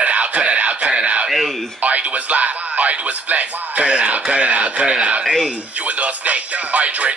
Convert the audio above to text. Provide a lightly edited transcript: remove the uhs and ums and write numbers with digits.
It out, cut it out, cut it out. Hey. All you do is lie, all you do is flex. Cut it out, cut it out, cut it out. Hey. You a little snake, all you drink.